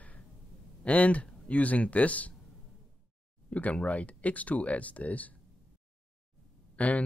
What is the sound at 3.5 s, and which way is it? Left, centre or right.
Speech, left.